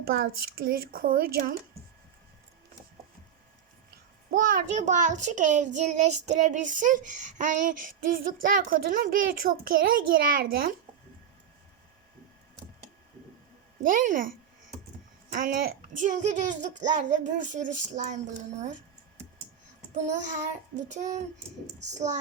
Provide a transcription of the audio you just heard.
Balçıkları koyacağım. Bu arada balçık evcilleştirebilsek hani düzlükler kodunu birçok kere girerdim. Değil mi? Yani çünkü düzlüklerde bir sürü slime bulunur. Bunu her bütün slime.